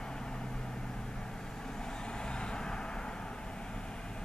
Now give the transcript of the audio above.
(no speech)